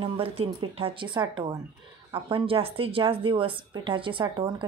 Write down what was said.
Number 3, पिठाची साठवण. आपण जास्तीत जास्त दिवस पिठाची साठवण.